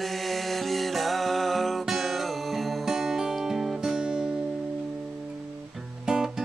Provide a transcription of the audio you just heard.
Let it all go.